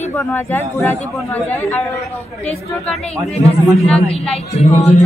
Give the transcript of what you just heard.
বনোৱা যায়, গুড়া দি বনোৱা যায়। আৰু টেষ্টৰ কাৰণে ইনগ্ৰিডিয়েণ্টছবিলাক ইলাইচি হ'ল।